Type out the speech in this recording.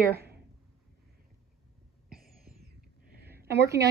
Here. I'm working on